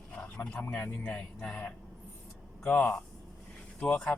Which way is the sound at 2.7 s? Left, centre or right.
Left.